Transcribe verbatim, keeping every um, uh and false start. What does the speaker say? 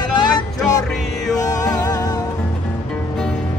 Ancho río.